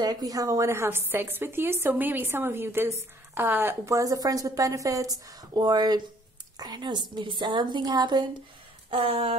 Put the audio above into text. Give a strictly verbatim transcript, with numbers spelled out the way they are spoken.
Deck, we have I Wanna Have Sex With You. So maybe some of you, this uh, was a friends with benefits, or I don't know, maybe something happened. Uh,